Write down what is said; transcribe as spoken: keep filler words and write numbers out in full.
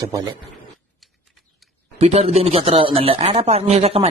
പോലെ. പീറ്റർ, ഇത് എനിക്ക് അത്ര നല്ല ആടാ പറഞ്ഞതൊക്കെ.